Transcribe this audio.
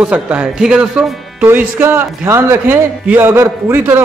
हो सकता है। ठीक है दोस्तों, तो इसका ध्यान रखें कि अगर पूरी तरह